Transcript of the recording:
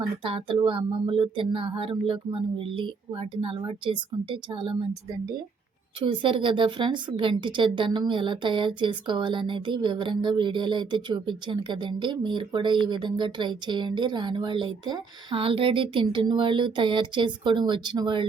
మన తాతలు అమ్మమ్మలు తిన్న ఆహారంలోకి మనం వెళ్ళి వాటిని అలవాటు చేసుకుంటే చాలా మంచిదండి. చూశారు కదా ఫ్రెండ్స్, గంటి చద్దన్నం ఎలా తయారు చేసుకోవాలనేది వివరంగా వీడియోలో అయితే చూపించాను కదండి. మీరు కూడా ఈ విధంగా ట్రై చేయండి. రాని వాళ్ళైతే, ఆల్రెడీ తింటున్న వాళ్ళు, తయారు చేసుకోవడం వచ్చిన వాళ్ళు.